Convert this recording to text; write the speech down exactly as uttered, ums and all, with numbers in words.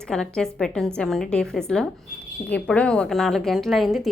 Collect చేసి పెట్టుంచామండి deep ఫ్రిడ్జ్లో. ఇప్పుడు ఒక నాలుగు గంటలు అయింది.